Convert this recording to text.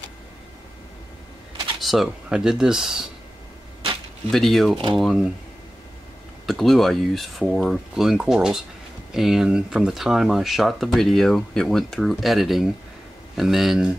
So I did this video on the glue I use for gluing corals, and from the time I shot the video, it went through editing, and then